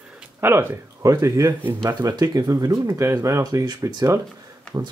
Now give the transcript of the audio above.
Hallo Leute, heute hier in Mathematik in 5 Minuten, kleines weihnachtliches Spezial. Und